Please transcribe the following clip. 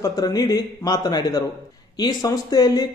ಪತ್ರ ನೀಡಿ ಮಾತನಾಡಿದರು. ಈ ಸಂಸ್ಥೆಯಲ್ಲಿ.